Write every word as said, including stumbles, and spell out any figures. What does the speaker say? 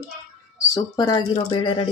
ಸೂಪರಾಗಿರೋ ಬೇಳೆ ರೆಡಿ.